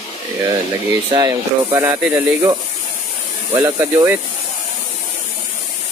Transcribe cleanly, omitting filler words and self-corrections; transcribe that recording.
Ayan, nag-iisa yung tropa natin, naligo. Walang kaduit.